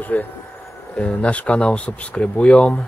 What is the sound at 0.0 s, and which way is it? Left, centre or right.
Speech, left.